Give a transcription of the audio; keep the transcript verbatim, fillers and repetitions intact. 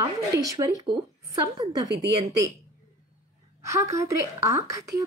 ಚಾಮುಂಡೇಶ್ವರಿಗೂ ಸಂಬಂಧವಿದೆಯಂತೆ. ಹಾಗಾದರೆ ಆ ಕಥೆಯ